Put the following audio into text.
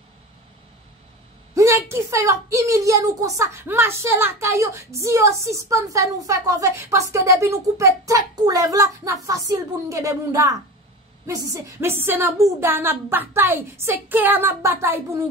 Nèg ki fè yo ap imilye nou konsa, mache lakay yo, di yo sispann fè nou fè kòve, paske depi nou koupe tèt koulèv la, n ap fasil pou n kenbe bouda. Men si se nan bouda n ap batay, se kè a n ap batay pou nou.